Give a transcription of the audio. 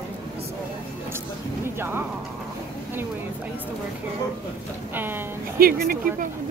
So yeah. Anyways, I used to work here, and you're gonna keep up with